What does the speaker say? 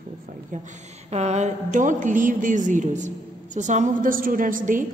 4, 5. Yeah. Don't leave these zeros. So some of the students, they